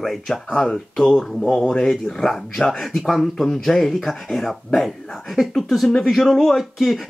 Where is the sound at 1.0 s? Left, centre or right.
Centre.